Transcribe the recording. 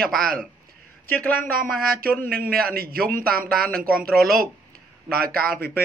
ក់ផ្អើលជាខ្លាំងដល់មហាជននិងអ្នកនិយមតាមដាននិងគាំទ្រលោក ដោយកាលពីពេល។